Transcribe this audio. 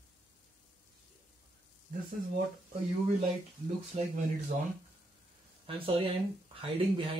This is what a UV light looks like when it is on. I'm sorry, I'm hiding behind.